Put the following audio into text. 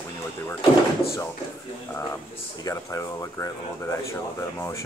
We knew what they were coming in, so you got to play with a little grit, a little bit extra, a little bit of emotion.